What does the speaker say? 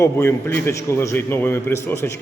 Пробуем плиточку ложить новыми присосочками.